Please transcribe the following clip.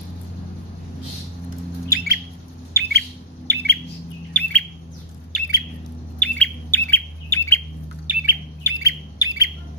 (no speech)